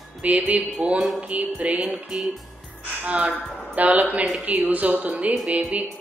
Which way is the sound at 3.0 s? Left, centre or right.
Right.